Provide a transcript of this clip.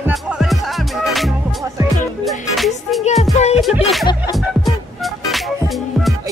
Nakuha kayo sa amin, kami na makukuha sa inyo. Gusto.